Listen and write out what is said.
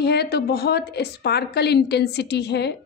है तो बहुत स्पार्कल इंटेंसिटी है।